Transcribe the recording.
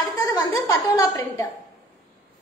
அடுத்தது வந்து பட்டோலா பிரிண்ட்.